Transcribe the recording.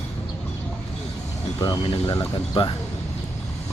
Yan pa, may naglalakad pa.